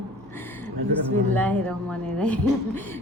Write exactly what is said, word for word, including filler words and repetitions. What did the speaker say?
বিসমিল্লাহির রহমানির রহিম।